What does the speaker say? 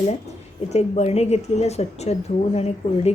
इथे एक बरणी घेतलेली आहे, स्वच्छ धुवून आणि कोरडी.